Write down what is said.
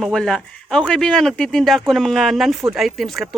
Mawala. Ako, kaibigan, nagtitinda ako ng mga non-food items.